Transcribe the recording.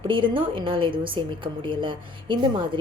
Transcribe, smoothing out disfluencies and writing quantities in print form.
அப்படி இருந்தும் என்னால் எதுவும் சேமிக்க முடியலை. இந்த மாதிரி.